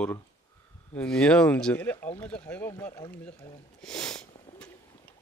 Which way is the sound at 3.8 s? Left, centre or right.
Centre.